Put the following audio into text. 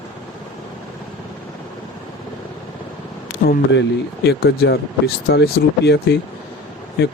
અમરેલી 1045 રૂપિયાથી.